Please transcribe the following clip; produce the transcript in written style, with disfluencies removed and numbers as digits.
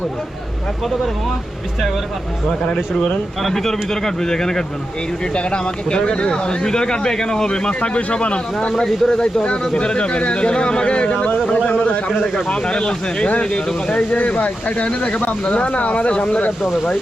কত করে মামা? 20 টাকা করে পার পিস। তোমার কাটাকাটি শুরু করেন। কারণ ভিতরে ভিতরে কাটবে, যে এখানে কাটবে না। এই রুটির টাকাটা আমাকে কোথায় কাটবে? ভিতরে কাটবে, এখানে হবে, মাছ থাকবে সব আনাম। না, আমরা ভিতরে যাইতে হবে তো। ভিতরে যাবে। কেন আমাকে এখানে আমাদের সামনে কাটবে? আরে বলছেন। হ্যাঁ, এই যে ভাই, এটা এনে দেখাবো আমরা। না না, আমাদের সামনে কাটতে হবে ভাই।